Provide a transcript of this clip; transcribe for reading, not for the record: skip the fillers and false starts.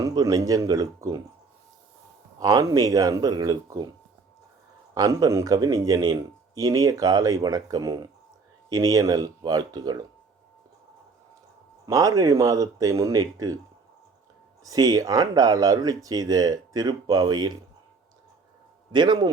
அன்பு நெஞ்சங்களுக்கும் ஆன்மீக அன்பர்களுக்கும் அன்பன் கவிநெஞ்சனின் இனிய காலை வணக்கமும் இனிய நல் வாழ்த்துகளும். மார்கழி மாதத்தை முன்னிட்டு ஸ்ரீ ஆண்டாள் அருளிச் செய்த திருப்பாவையில் தினமும்.